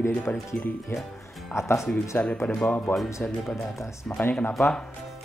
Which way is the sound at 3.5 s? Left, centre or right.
Left.